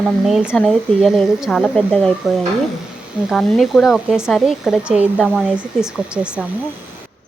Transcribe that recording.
మనం నెయిల్స్ అనేది తీయలేదు, చాలా పెద్దగా అయిపోయాయి. ఇంకా అన్నీ కూడా ఒకేసారి ఇక్కడ చేయిద్దాం అనేసి తీసుకొచ్చేసాము.